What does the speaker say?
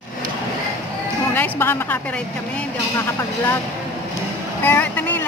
Oh guys, baka makapiright kami. Hindi ako makapag-vlog. Pero ito na yung